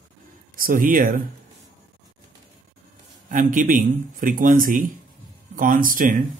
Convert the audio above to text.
So here I am keeping frequency constant.